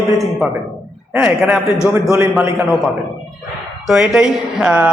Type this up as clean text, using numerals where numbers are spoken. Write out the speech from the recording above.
Everything পাবেন। হ্যাঁ, এখানে আপনি জমির দলিল মালিকানাও পাবেন। তো এটাই।